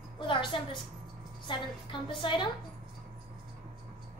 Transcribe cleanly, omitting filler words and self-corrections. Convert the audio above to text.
With our seventh compass item.